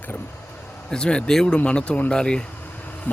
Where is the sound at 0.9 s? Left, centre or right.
Centre.